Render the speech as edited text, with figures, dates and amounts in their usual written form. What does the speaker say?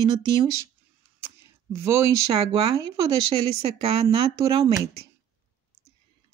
Minutinhos. Vou enxaguar e vou deixar ele secar naturalmente.